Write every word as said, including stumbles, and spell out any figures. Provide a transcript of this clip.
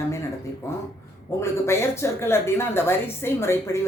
நடத்திருக்கோம். உங்களுக்கு பெயர் சொற்கள் அப்படின்னா அந்த வரிசை முறைப்படி.